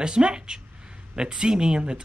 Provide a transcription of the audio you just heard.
This match. Let's see, man. Let's